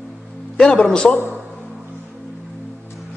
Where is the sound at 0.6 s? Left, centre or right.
Left.